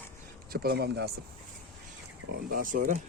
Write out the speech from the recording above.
Çapalamam lazım. Ondan sonra.